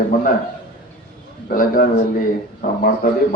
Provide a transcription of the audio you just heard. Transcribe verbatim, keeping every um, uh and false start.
ಬೆಳಗಾವಿಯಲ್ಲಿ ನಾವು ಮಾಡ್ತಾ ಇದೀವಿ.